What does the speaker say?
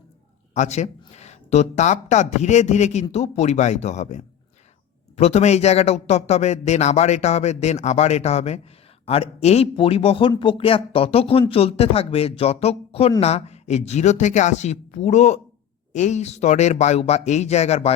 আছে। তো তাপটা ধীরে ধীরে কিন্তু পরিবাহিত হবে। প্রথমে এই জায়গাটা উত্তপ্ত হবে, দেন আবার এটা হবে, দেন আবার এটা হবে। আর এই পরিবহন প্রক্রিয়া ততক্ষণ চলতে থাকবে যতক্ষণ না এই 0 থেকে 80 পুরো এই স্তরের বায়ু বা এই জায়গার বায়ু।